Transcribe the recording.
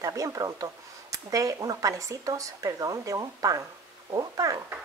Bien pronto de unos panecitos, perdón, de un pan.